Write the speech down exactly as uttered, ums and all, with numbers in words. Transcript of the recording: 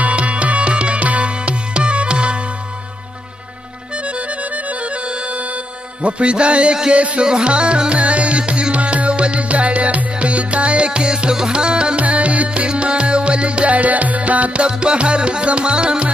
و پیدا کې سبحان ایتما ول جاړه، پیدا کې سبحان ایتما ول جاړه، تا ته په هر زمانہ۔